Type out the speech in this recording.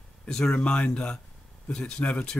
is a reminder that it's never too